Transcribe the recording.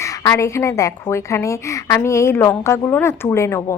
আর এখানে দেখো, এখানে আমি এই লঙ্কাগুলো না তুলে নেবো।